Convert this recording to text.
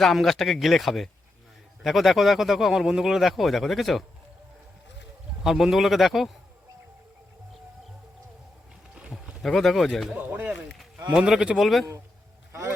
আম গাছটাকে গিলে খাবে। দেখো দেখো দেখো দেখো, আমার বন্ধুগুলো দেখো, দেখো, দেখেছো আমার বন্ধুগুলোকে দেখো, দেখো দেখো, যে বন্ধুরা কিছু বলবে।